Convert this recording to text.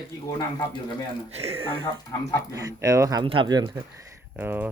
จิโกนั่งทับอยู่กับแม่นะนั่งทับหำทับอยู่ เออหำทับอยู่นั่นเออ